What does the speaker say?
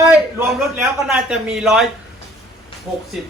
รวมรถแล้วก็น่าจะมี160